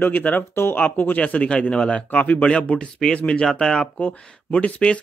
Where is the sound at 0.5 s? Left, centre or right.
Left.